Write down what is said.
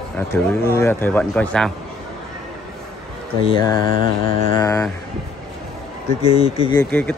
Thử thời vận coi sao. Coi cái.